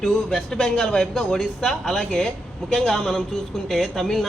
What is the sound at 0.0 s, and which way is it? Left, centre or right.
A man's voice, centre.